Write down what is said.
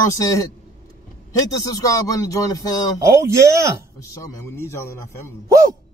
Said, hit the subscribe button to join the fam. Oh, yeah. For sure, man. We need y'all in our family. Woo!